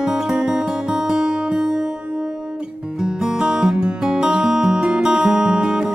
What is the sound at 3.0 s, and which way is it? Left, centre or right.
Music, centre.